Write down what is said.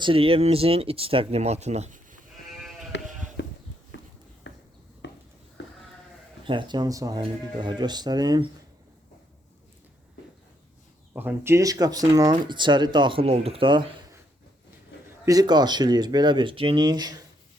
Keçirik evimizin iç təqdimatına. Həyətyanı sahəni bir daha göstərim. Baxın, giriş qapısından içəri daxil olduqda bizi qarşılayır belə bir geniş.